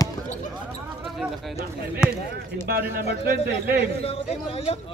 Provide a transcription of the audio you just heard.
Inbound number 20, Lim.